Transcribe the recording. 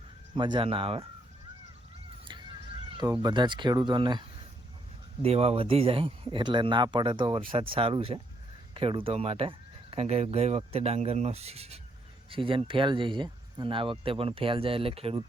મજા ના આવે. તો બધા જ ખેડૂતોને દેવા વધી જાય, એટલે ના પડે તો વરસાદ સારું છે ખેડૂતો માટે, કારણ કે ગઈ વખતે ડાંગરનો સિઝન ફેલ જાય છે અને આ વખતે પણ ફેલ જાય એટલે ખેડૂત.